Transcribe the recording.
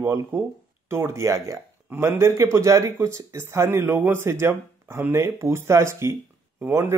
Wall को तोड़ दिया गया। मंदिर के पुजारी कुछ स्थानीय लोगों से जब हमने पूछताछ की, बाउंड्री।